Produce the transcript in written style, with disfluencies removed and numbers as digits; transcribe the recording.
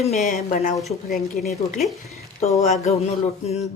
મેં બનાવું છું ફ્રેન્કીની રોટલી. તો આ ઘઉંનો લોટ.